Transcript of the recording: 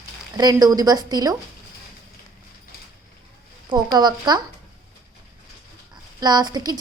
2 ఉదిబస్తీలు, పోకవక్క, లాస్ట్కి.